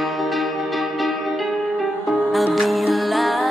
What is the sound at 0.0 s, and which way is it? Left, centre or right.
Music, centre.